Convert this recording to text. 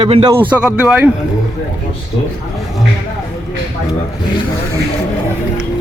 কেবিনটা উঁচা কর দি ভাই।